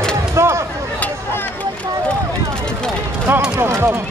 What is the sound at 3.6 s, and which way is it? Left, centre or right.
Music, right.